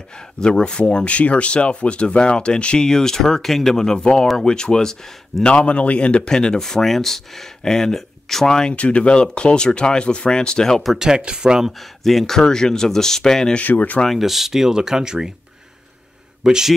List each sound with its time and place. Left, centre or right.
0.4 s speech: left
1.0 s speech: left
2.9 s speech: centre
5.3 s speech: centre
5.7 s speech: left
6.3 s speech: centre
8.7 s speech: left; by 10.8 s centre
11.0 s speech: centre
11.8 s speech: centre
12.4 s speech: centre
13.6 s speech: left
14.0 s speech: centre
16.4 s speech: centre